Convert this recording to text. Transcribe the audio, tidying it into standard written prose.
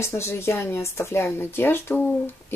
Конечно же, я не оставляю надежду.